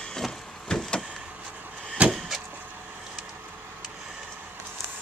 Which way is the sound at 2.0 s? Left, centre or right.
Right.